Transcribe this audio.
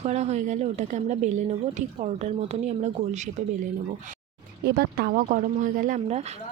করা হয়ে গেলে ওটাকে আমরা বেলে নেবো, ঠিক পরোটার মতনই আমরা গোল শেপে বেলে নেবো। এবার তাওয়া গরম হয়ে গেলে আমরা।